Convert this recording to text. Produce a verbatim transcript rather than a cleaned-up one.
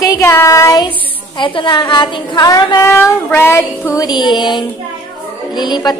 Okay guys, ito na ang ating caramel bread pudding. Lilipat.